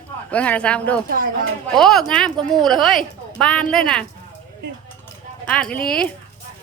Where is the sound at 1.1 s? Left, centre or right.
Right.